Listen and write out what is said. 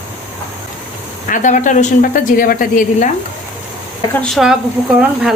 আদা বাটা, রসুন বাটা, জিরে বাটা দিয়ে দিলাম। এখন সব উপকরণ ভালো।